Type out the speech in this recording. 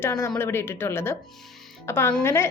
നമ്മളിവിടെ ഇട്ടിട്ടുള്ളത്. അപ്പോൾ അങ്ങനെ.